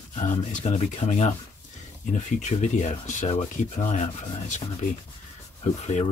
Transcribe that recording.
is going to be coming up in a future video, so keep an eye out for that. It's going to be hopefully a